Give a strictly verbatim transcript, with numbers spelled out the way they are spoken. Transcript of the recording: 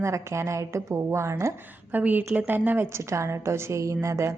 നിറയ്ക്കാനായിട്ട് പോവുകയാണ്. അപ്പോൾ വീട്ടിൽ തന്നെ വെച്ചിട്ടാണ് കേട്ടോ ചെയ്യുന്നത്.